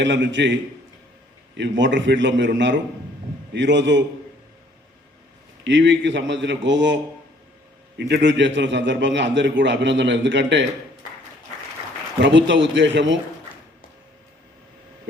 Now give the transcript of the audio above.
ఏళ్ళ నుంచి ఈ మోటార్ ఫీల్డ్లో మీరున్నారు. ఈరోజు ఈవీకి సంబంధించిన గోగో ఇంట్రడ్యూస్ చేస్తున్న సందర్భంగా అందరికీ కూడా అభినందనలు. ఎందుకంటే ప్రభుత్వ ఉద్దేశము.